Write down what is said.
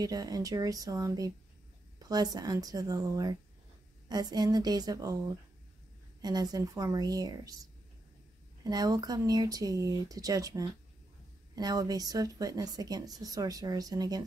Judah and Jerusalem be pleasant unto the Lord, as in the days of old, and as in former years. And I will come near to you to judgment, and I will be swift witness against the sorcerers and against